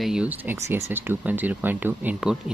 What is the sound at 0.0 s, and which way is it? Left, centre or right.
Speech, centre.